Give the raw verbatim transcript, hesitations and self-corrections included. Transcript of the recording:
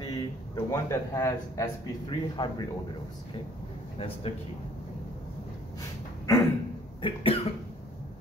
The, the one that has S P three hybrid orbitals, okay? That's the key.